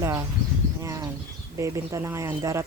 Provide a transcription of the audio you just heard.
Ayan, bebenta na ngayon. Darat.